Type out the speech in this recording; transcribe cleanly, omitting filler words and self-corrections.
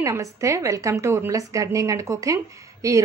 నమస్తే, welcome to Urmila's gardening and cooking. ఈ